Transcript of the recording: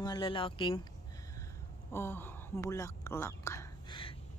Mga lalaking, oh, bulaklak.